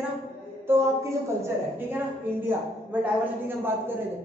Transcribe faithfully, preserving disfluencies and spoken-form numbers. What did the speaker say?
ना, तो आपकी जो कल्चर है, ठीक है ना, इंडिया में डाइवर्सिटी की हम बात कर रहे थे।